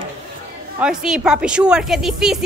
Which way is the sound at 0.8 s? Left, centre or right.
Centre.